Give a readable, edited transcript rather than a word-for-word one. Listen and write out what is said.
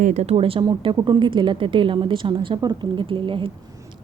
त्या थोड्याशा मोठ्या कुटून घेतलेल्या, त्या तेलामध्ये छान अशा परतून घेतलेल्या आहेत.